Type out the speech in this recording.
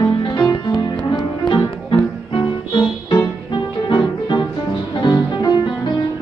(no speech)